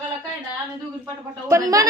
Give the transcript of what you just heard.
काय नाही, आम्ही दोघी पटपट. पण मन.